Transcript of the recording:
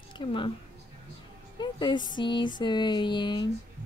¿Qué más? Este sí se ve bien.